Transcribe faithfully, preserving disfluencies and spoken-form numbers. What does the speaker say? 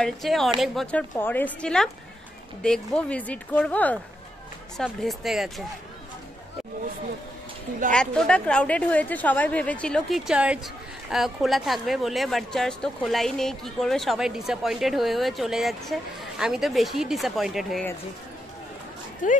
চার্চে অনেক বছর পর এসেছিলাম, দেখবো, ভিজিট করব, সব ভেস্তে গেছে। এতটা ক্রাউডেড হয়েছে, সবাই ভেবেছিল কি চার্চ খোলা থাকবে বলে, বাট চার্চ তো খোলাই নেই। কি করবে, সবাই ডিসঅ্যাপয়েন্টেড হয়ে হয়ে চলে যাচ্ছে। আমি তো বেশি ডিসঅ্যাপয়েন্টেড হয়ে গেছি। তুই?